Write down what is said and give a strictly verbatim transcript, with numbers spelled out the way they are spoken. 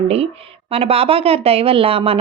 మన బాబాగారి దయ వల్ల మన.